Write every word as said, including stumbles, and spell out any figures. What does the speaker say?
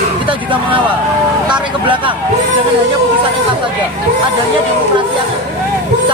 Kita juga mengawal, tarik ke belakang, jangan hanya putusan M K saja. Adanya demokrasi yang